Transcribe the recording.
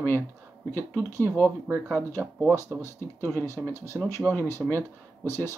Porque tudo que envolve mercado de aposta, você tem que ter um gerenciamento. Se você não tiver um gerenciamento, você